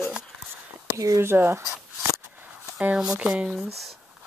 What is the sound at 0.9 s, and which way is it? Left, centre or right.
Speech, right.